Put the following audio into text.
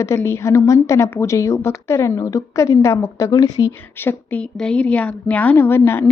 ಹನುಮಂತನ ಪೂಜೆಯು ಭಕ್ತರನ್ನು ದುಃಖದಿಂದ ಮುಕ್ತಗೊಳಿಸಿ ಶಕ್ತಿ, ಧೈರ್ಯ, ಜ್ಞಾನವನ್ನು.